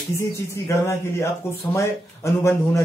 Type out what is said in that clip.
किसी चीज की गणना के लिए आपको समय अनुबंध होना।